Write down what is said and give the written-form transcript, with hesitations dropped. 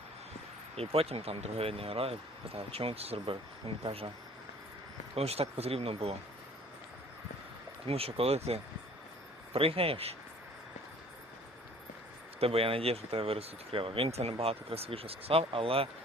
І потім там другорядні герої питають: "Чому ти зробив?" Він каже: "Тому що так потрібно було. Тому що коли ти пригаєш, в тебе, я надію, що в тебе виростуть крила". Він це набагато красивіше сказав, але.